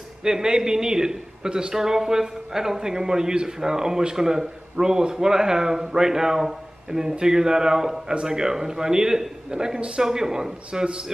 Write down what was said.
It may be needed, but to start off with, I don't think I'm going to use it for now. I'm just going to roll with what I have right now and then figure that out as I go. And if I need it, then I can still get one. So